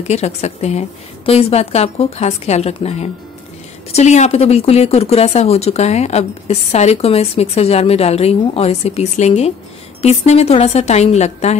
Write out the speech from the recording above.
के रख सकते हैं, तो इस बात का आपको खास ख्याल रखना है। तो चलिए यहाँ पे तो बिल्कुल ये कुरकुरा सा हो चुका है। अब इस सारे को मैं इस मिक्सर जार में डाल रही हूँ और इसे पीस लेंगे। पीसने में थोड़ा सा टाइम लगता है।